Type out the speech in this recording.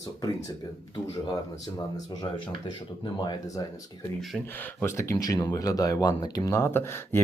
В принципі, дуже гарна ціна, незважаючи на те, що тут немає дизайнерських рішень. Ось таким чином виглядає ванна кімната. Є.